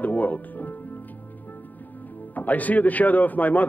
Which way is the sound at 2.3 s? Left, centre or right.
Left.